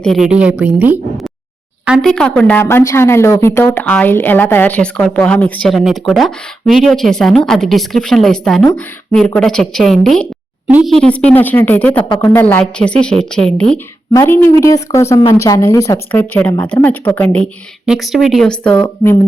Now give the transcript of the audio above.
Ready అయిపోయింది. అంతేకాకుండా మన ఛానల్లో వితౌట్ ఆయిల్ ఎలా తయారు చేసుకోవాలి పోహా మిక్స్చర్ అనేది కూడా వీడియో చేశాను. అది డిస్క్రిప్షన్లో ఇస్తాను, మీరు కూడా చెక్ చేయండి. మీకు ఈ రెసిపీ నచ్చినట్టయితే తప్పకుండా లైక్ చేసి షేర్ చేయండి. మరిన్ని వీడియోస్ కోసం మన ఛానల్ని సబ్స్క్రైబ్ చేయడం మాత్రం మర్చిపోకండి. నెక్స్ట్ వీడియోస్తో మీ ముందు.